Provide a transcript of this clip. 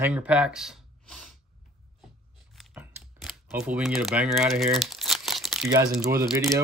Hanger packs. Hopefully we can get a banger out of here. If you guys enjoy the video,